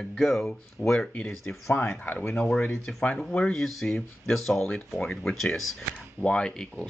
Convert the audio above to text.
Go where it is defined. How do we know where it is defined? Where you see the solid point, which is y equals